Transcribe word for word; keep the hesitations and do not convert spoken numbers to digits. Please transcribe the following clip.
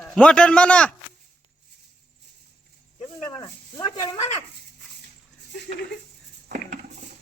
मोठ्यान म्हणा. ते म्हणा, मोठ्याने म्हणा.